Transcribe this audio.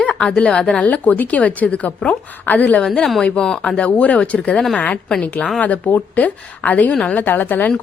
அதில் அதை நல்லா கொதிக்க வச்சதுக்கப்புறம் அதில் வந்து நம்ம இப்போ அந்த ஊற வச்சிருக்கதை நம்ம ஆட் பண்ணிக்கலாம். அதை போட்டு அதையும் நல்லா தள தளன்னு.